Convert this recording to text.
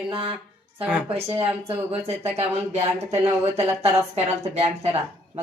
ना सगळं पैसे आमचं उगाच येतं का म्हणून बँक त्यांना उगाच त्याला त्रास करायला तर बँक त्याला.